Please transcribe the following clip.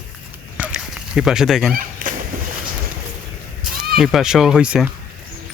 এই পাশে দেখেন, এই পাশেও হয়েছে।